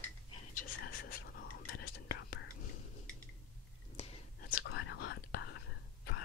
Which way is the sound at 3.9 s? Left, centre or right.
Centre.